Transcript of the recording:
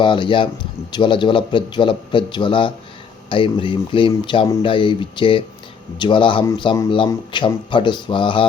జ్వాలయ జ్వల జ్వల ప్రజ్వల ప్రజ్వల ఐం హ్రీం క్లీం చాముండాయై విచ్చే జ్వల హం సం లం క్షం ఫట్ స్వాహ.